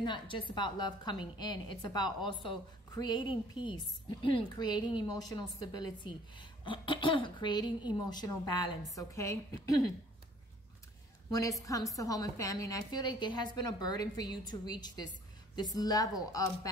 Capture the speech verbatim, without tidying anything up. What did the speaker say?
Not just about love coming in. It's about also creating peace, creating emotional stability, creating emotional balance, okay? When it comes to home and family. And I feel like it has been a burden for you to reach this, this level of balance.